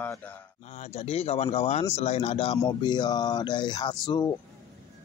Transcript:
Nah, jadi kawan-kawan, selain ada mobil Daihatsu.